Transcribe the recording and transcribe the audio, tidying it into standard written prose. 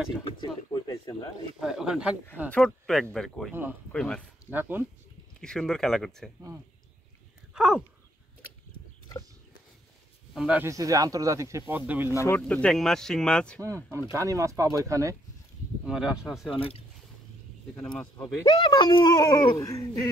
কই পাইছি আমরা? হ্যাঁ, ওখানে ঢাক, হ্যাঁ। ছোট্ট একবার কই, কই মাছ। ঢাকুন। কি সুন্দর খেলা করছে। হাও। আমরা এসেছি যে আন্তর্জাতিক সেই পদ্মবিল নামে। ছোট্ট চ্যাং মাছ, শিং মাছ। আমরা জানি মাছ পাবো এখানে, আমার আশা আছে অনেক এখানে মাছ হবে। মামু।